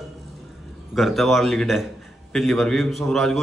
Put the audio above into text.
घर ते बाहर लिकड़े। पिछली बार भी स्वराज को।